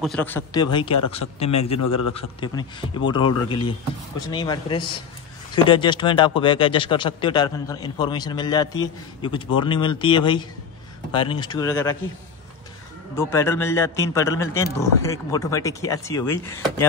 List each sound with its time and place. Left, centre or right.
0.0 s a man's voice: centre
13.1 s speech: centre